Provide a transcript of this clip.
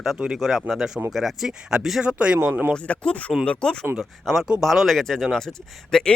তৈরি করে আপনাদের সম্মুখে রাখছি। আর বিশেষত এই মসজিদটা খুব সুন্দর, খুব সুন্দর, আমার খুব ভালো লেগেছে, এর জন্য এসেছি। তো এই।